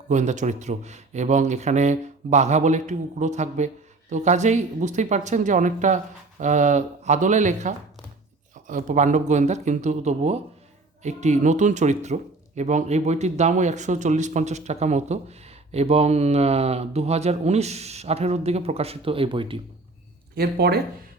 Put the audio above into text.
গোয়েন্দা চরিত্র, এবং এখানে বাঘা বলে একটি কুকুরও থাকবে। তো কাজেই বুঝতেই পারছেন যে অনেকটা আদলে লেখা পাণ্ডব গোয়েন্দার, কিন্তু তবুও একটি নতুন চরিত্র। এবং এই বইটির দামও 140-50 টাকা মতো, এবং 2019-18-র দিকে প্রকাশিত এই বইটি। এরপরে।